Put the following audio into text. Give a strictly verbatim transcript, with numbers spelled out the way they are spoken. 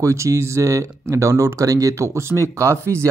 कोई चीज़ डाउनलोड करेंगे तो उसमें काफ़ी।